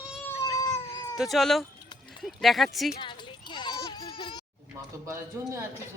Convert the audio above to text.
তো চলো দেখাচ্ছি। মাতব্বরের জন্য আর কিছু।